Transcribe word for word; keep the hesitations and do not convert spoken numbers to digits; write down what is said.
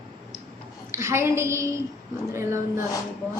Hi అండి, అందరూ ఎలా ఉన్నారు? బాగున్నారు?